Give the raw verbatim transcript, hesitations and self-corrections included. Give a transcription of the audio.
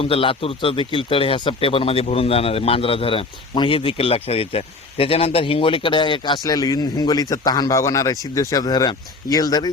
तुमचं लातूरचं देखील तळ ह्या सप्टेंबरमध्ये भरून जाणार आहे, मांजरा धरण, म्हणून हे देखील लक्षात घ्यायचं आहे. त्याच्यानंतर हिंगोलीकडे एक असलेलं हिंगोलीचं तहान भागवणारं सिद्धेश्वर धरण, येलदरी.